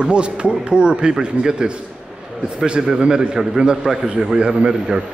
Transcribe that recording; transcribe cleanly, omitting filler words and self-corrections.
But most poor people can get this, especially if you have a medical card. If you're in that bracket where you have a medical card.